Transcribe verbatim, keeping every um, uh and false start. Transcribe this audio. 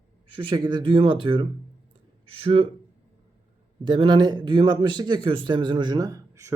Şu şekilde düğüm atıyorum. Şu demin hani düğüm atmıştık ya köstemizin ucuna.